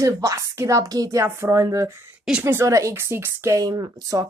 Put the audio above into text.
Was geht ab, GTA Freunde? Ich bin's, euer XX Game Zocker.